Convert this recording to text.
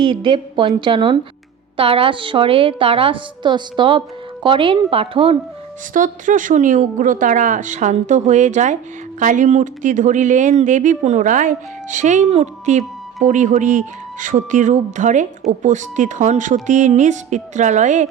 দেব পঞ্চানন তারাস্বরে তারাস্তব করেন পাঠন। স্তোত্র শুনি উগ্র তারা শান্ত হয়ে যায়। কালী মূর্তি ধরিলেন দেবী পুনরায়। সেই মূর্তি পরিহরি সতীরূপ ধরে উপস্থিত হন সতী নিজ পিত্রালয়ে।